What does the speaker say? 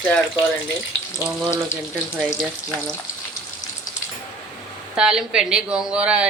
ఆడుకోవాలండి. గోంగూరలోకి ఏంటంటే ఫ్రై చేస్తున్నాను. తాలింపు అండి. గోంగూర.